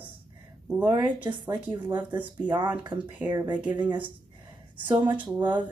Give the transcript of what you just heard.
Lord, just like you've loved us beyond compare by giving us so much love.